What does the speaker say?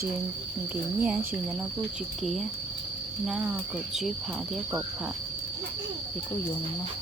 Nkim nyiaj tab sis ntawm no kuj tsis kim, hnab no 15 phav thiab 10 phav, ces kuj yuav ntawm no.